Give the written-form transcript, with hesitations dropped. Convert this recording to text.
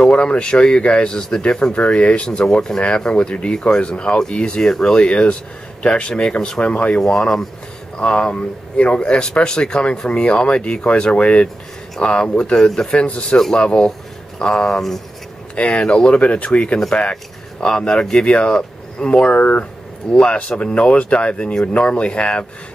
So what I'm going to show you guys is the different variations of what can happen with your decoys and how easy it really is to actually make them swim how you want them. You know, especially coming from me, all my decoys are weighted with the fins to sit level and a little bit of tweak in the back. That'll give you more less of a nosedive than you would normally have.